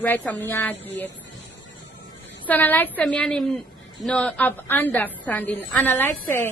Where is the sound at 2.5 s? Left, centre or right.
Centre.